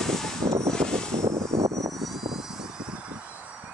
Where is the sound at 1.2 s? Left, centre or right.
Right.